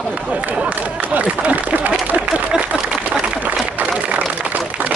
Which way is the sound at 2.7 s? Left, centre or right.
Right.